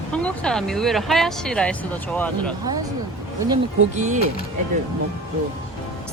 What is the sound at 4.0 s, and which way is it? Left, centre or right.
Speech, right.